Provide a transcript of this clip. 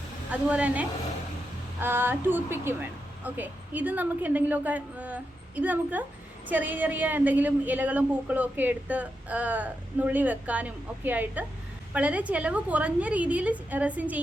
അതുപോലെ തന്നെ ടൂത്ത് പിക്കും വേണം. ഓക്കെ, ഇത് നമുക്ക് എന്തെങ്കിലുമൊക്കെ ഇത് നമുക്ക് ചെറിയ ചെറിയ എന്തെങ്കിലും ഇലകളും പൂക്കളും ഒക്കെ എടുത്ത് നുള്ളി വെക്കാനും ഒക്കെ ആയിട്ട് വളരെ ചിലവ് കുറഞ്ഞ രീതിയിൽ റെസിൻ.